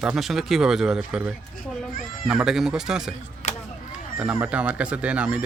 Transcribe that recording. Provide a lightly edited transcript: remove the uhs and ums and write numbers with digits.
আপনার সঙ্গে কীভাবে যোগাযোগ করবে? Phone number. নাম্বারটা কি মুখস্থ আছে? তা নাম্বারটা আমার কাছে দেন, আমি।